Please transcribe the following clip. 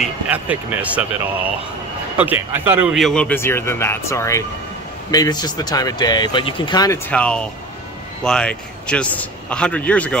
The epicness of it all. Okay, I thought it would be a little busier than that, sorry. Maybe it's just the time of day, but you can kind of tell, like, just 100 years ago.